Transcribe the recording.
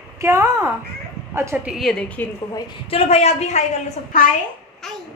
क्या? अच्छा ठीक, ये देखिए इनको भाई। चलो भाई आप भी हाय कर लो सब। हाय।